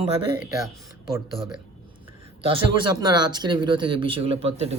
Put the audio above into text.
ভাবে এটা পড়তে হবে। তো আশা করছি আপনারা আজকের এই ভিডিও থেকে বিষয়গুলো প্রত্যেকটা।